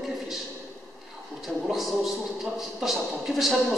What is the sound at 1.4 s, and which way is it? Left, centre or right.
Speech, centre.